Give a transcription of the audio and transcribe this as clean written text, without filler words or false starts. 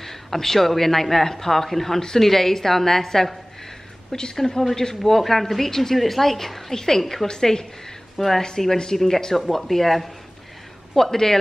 I'm sure it'll be a nightmare parking on sunny days down there, so we're just going to probably just walk down to the beach and see what it's like. I think we'll see. We'll see when Stephen gets up what the deal